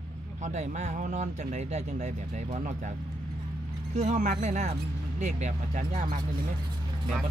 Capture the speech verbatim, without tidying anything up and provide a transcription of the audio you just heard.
เฮาได้มาเฮานอนจังใดได้จังใดแบบใดบ่นอกจาก คือเฮามักเลยนะเลขแบบอาจารย์ย่ามักเลยนี่ไหมแบบบ่